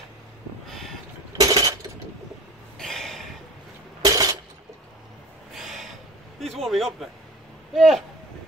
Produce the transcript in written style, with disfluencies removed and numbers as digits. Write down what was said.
He's warming up, man. Yeah.